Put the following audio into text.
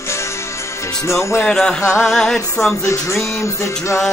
There's nowhere to hide from the dreams that drive.